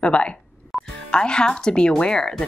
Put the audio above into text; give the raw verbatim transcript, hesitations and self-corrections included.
Bye-bye. I have to be aware that